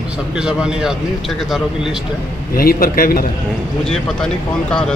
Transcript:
सबकी ज़बानी याद नहीं, ठेकेदारों की लिस्ट है। यहीं पर क्या भी मुझे पता नहीं कौन कहाँ।